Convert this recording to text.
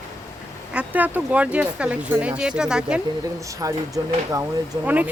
এত এত gorgeous collection. এই যে এটা দেখেন, এটা কিন্তু শাড়ির জন্য, গাউনের জন্য অনেক।